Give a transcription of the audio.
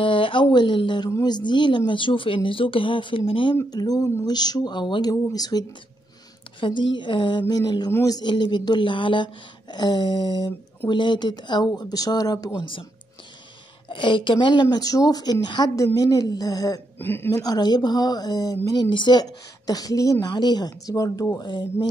أول الرموز دي لما تشوف ان زوجها في المنام لون وشه أو وجهه مسود، فدي من الرموز اللي بتدل على ولادة أو بشارة بأنثى. كمان لما تشوف ان حد من قرايبها من النساء داخلين عليها، دي برضو من.